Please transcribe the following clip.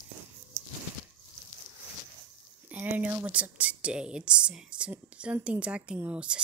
I don't know what's up today. Something's acting a little.